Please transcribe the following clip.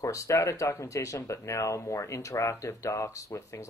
Course, static documentation, but now more interactive docs with things